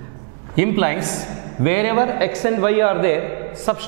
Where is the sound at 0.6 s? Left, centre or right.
Centre.